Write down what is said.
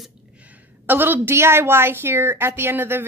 A little DIY here at the end of the